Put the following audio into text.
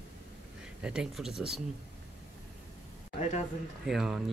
Er denkt wohl, das ist ein Alter sind. Ja,